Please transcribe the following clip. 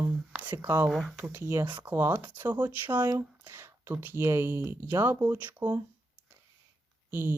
Цікаво, тут є склад цього чаю, тут є і яблучко, і